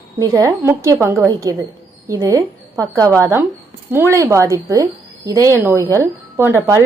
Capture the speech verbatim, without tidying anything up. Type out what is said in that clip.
மிக முக்கிய பங்கு வகிக்குது. இது பக்கவாதம், மூளை பாதிப்பு, இதய நோய்கள் போன்ற பல்.